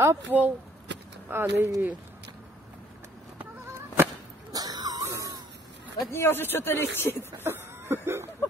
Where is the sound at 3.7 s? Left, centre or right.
Right.